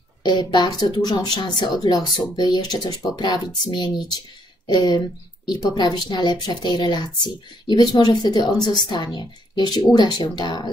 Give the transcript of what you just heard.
bardzo dużą szansę od losu, by jeszcze coś poprawić, zmienić i poprawić na lepsze w tej relacji. I być może wtedy on zostanie, jeśli uda się ta